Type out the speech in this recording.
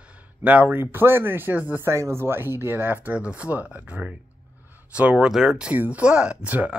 Now, replenish is the same as what he did after the flood, right? So were there two floods?